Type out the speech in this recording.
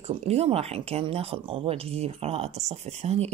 اليوم راح نكمل ناخذ موضوع جديد بقراءة الصف الثاني.